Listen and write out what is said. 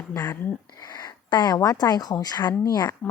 นั้น แต่ว่าใจของฉันเนี่ย